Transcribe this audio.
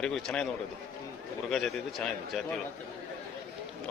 ಮರಿಗಳು ಚೆನ್ನಾಗಿದೆ ನೋಡ್ರಿ ಇದು. ಮುರುಘಾ ಜಾತಿ ಇದು ಚೆನ್ನಾಗಿದೆ ಜಾತಿಗಳು.